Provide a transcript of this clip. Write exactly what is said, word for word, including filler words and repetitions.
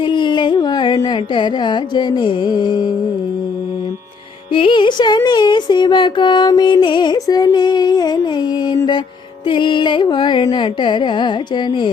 தில்லை வாழ் நடராஜனே. ஈசனே சிவகாமி நேசனே என ஈன்ற தில்லை வாழ் நடராஜனே.